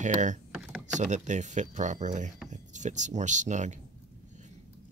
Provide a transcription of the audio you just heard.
Hair so that they fit properly. It fits more snug.